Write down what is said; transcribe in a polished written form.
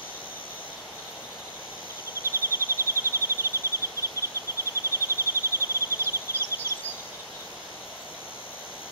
(no speech)